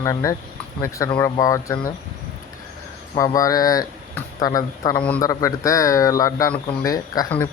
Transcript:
అండి. మిక్చర్ కూడా బాగా వచ్చింది. మా భార్య తన ముందర పెడితే లడ్డు అనుకుంది, కానీ.